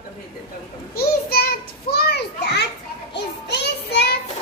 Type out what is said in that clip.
Is that for that? Is this that?